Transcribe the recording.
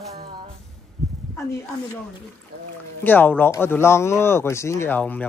Ani long. Nge au lo, adu lang o, koi sing nge au miang.